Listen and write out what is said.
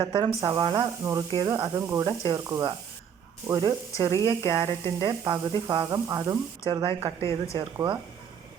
ഇടത്തരം സവാള നുറുക്കിയത് അതും കൂടെ ചേർക്കുക. ഒരു ചെറിയ ക്യാരറ്റിന്റെ പകുതി ഭാഗം അതും ചെറുതായി കട്ട് ചെയ്ത് ചേർക്കുക.